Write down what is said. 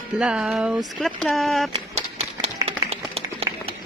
Applause. Clap, clap.